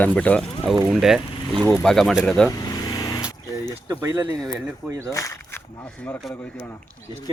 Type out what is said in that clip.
ಅಂದ್ಬಿಟ್ಟು ಅವು ಉಂಡೆ ಇವು ಭಾಗ ಮಾಡಿರೋದು. ಎಷ್ಟು ಬೈಲಲ್ಲಿ ನೀವು ಎಳ್ನೀರು ಕುಯ್ಯೋದು? ನಾವು ಸುಮಾರು ಕಡೆ ಹೋಗ್ತೀವಿ ಅಣ್ಣ. ಎಷ್ಟು?